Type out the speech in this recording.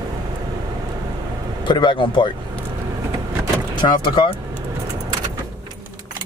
Put it back on park. Turn off the car.